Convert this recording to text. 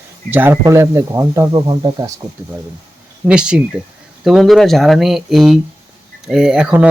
যার ফলে আপনি ঘন্টার পর ঘন্টা কাজ করতে পারবেন নিশ্চিন্তে। তো বন্ধুরা, যারা নিয়ে এই এখনও।